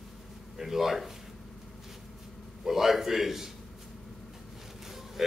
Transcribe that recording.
In life. Well, life is.